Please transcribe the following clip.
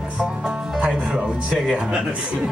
タイトルは打ち上げ花火です。